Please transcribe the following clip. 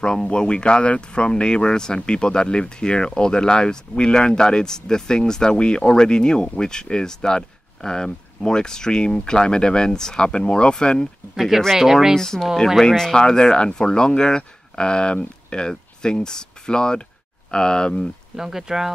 From what we gathered from neighbors and people that lived here all their lives, we learned that it's the things that we already knew, which is that more extreme climate events happen more often, bigger storms, it rains harder and for longer, things flood, longer droughts.